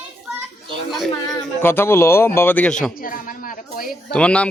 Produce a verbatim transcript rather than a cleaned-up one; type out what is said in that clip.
কথা বলো বাবা, দিকে এসো। তোমার নাম?